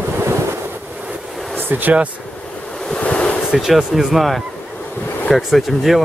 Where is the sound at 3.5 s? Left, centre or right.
Centre.